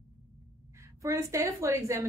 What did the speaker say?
For the state of Florida examination,